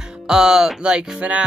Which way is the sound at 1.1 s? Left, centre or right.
Right.